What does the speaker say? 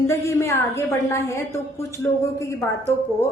जिंदगी में आगे बढ़ना है तो कुछ लोगों की बातों को।